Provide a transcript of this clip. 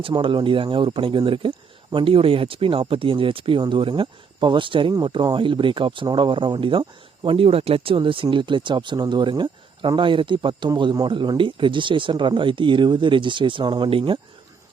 Model வண்டி தாங்க விற்பனைக்கு வந்திருக்கு. வண்டியுடைய HP 45 HP வந்து வருங்க. பவர் ஸ்டேரிங் மற்றும் ஆயில் பிரேக் ஆப்ஷனோட வர்ற வண்டி தான். வண்டியோட கிளச் வந்து single clutch option வந்து வருங்க. 2019 மாடல் வண்டி. ரெஜிஸ்ட்ரேஷன் 2020 ரெஜிஸ்ட்ரேஷன் ஆன வண்டிங்க.